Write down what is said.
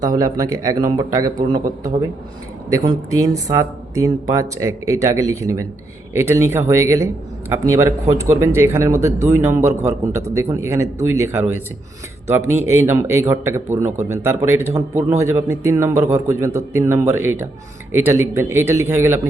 তাহলে আপনাকে 1 নম্বরটা আগে পূর্ণ করতে হবে। দেখুন 37351, এইটা আগে লিখে নেবেন। এটা লেখা হয়ে গেলে আপনি এবারে খোঁজ করবেন যে এখানের মধ্যে 2 নম্বর ঘর কোনটা। তো দেখুন এখানে 2 লেখা রয়েছে, তো আপনি এই ঘরটাকে পূর্ণ করবেন। তারপরে এটা যখন পূর্ণ হয়ে যাবে আপনি 3 নম্বর ঘর খুঁজবেন, তো 3 নম্বর এইটা লিখবেন। এইটা লেখা হয়ে গেলে আপনি